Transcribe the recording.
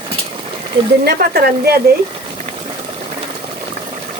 ধনিয়া পাতার আমি দিয়ে দেই।